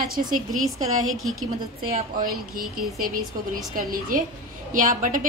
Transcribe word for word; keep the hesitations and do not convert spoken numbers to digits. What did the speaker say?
अच्छे से ग्रीस करा है घी की मदद से। आप ऑयल घी किसी से भी इसको ग्रीस कर लीजिए या बटर।